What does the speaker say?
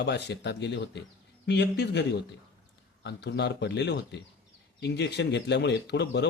बाबा शेतात गेले होते. मी एकटीच घरी होते. अंथरुणावर पडलेले होते. इंजेक्शन घेतल्यामुळे थोडं बरं.